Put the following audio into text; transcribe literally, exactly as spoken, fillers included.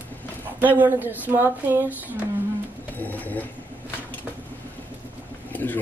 Like one of the small pans? Mm-hmm. Mm-hmm.